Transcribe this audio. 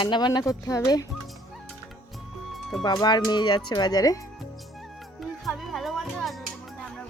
রান্না বান্না করতে হবে। তো বাবা আর মেয়ে যাচ্ছে বাজারে। সবই ভালো মন্দ আর ওদের মধ্যে আমরা।